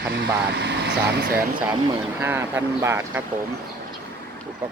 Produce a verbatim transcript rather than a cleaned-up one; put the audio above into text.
พันบาท สามแสนสามหมื่นห้าพัน บาทครับผม อุป